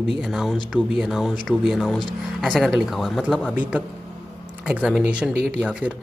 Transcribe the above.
Be announced, to be announced, to be announced ऐसा करके लिखा हुआ है। मतलब अभी तक एग्जामिनेशन डेट या फिर।